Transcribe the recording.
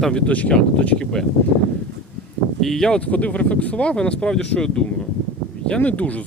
Там від точки А до точки Б. І я от ходив, рефлексував, і насправді що я думаю? Я не дуже.